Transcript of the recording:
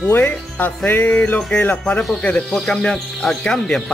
Después hacer lo que las paras, porque después cambian.